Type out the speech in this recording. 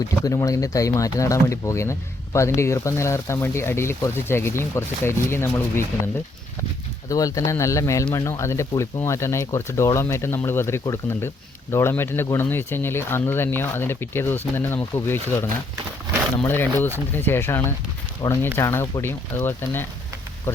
കുറ്റിക്കുരുമുളകിന്റെ തൈ മാറ്റി നടാൻ വേണ്ടി പോകുന്നത്. അപ്പോൾ അതിന്റെ ഈർപ്പം നിലനിർത്താൻ വേണ്ടി അടിയിൽ കുറച്ച് ചകിരിയും കുറച്ച് കരിയിലും നമ്മൾ ഉപയോഗിക്കുന്നുണ്ട്. അതുപോലെ തന്നെ നല്ല മേൽമണ്ണും അതിന്റെ പുളിപ്പ് മാറ്റാനായി കുറച്ച് ഡോളോമേറ്റും നമ്മൾ വെതറി കൊടുക്കുന്നുണ്ട്. ഡോളോമേറ്റിന്റെ ഗുണം എന്ന് വെച്ച് കഴിഞ്ഞാൽ അന്ന് തന്നെയോ അതിന്റെ പിറ്റേ ദിവസം തന്നെ നമുക്ക് ഉപയോഗിച്ച് തുടങ്ങാം. നമ്മൾ 2 ദിവസത്തിന് ശേഷമാണ് ഉണങ്ങിയ ചാണകപ്പൊടിയും അതുപോലെ തന്നെ കുറച്ച്